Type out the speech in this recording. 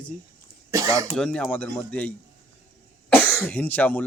যার জন্যে আমাদের মধ্যে এই হিংসামূলক।